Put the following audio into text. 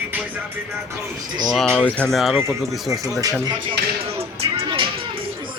Wow, এখানে আরো কত কিছু আছে দেখেন।